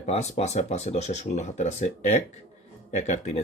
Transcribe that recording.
5, 5 আর 5-এ 10-এর 0, হাতের আছে 1, 1 আর 3-এ।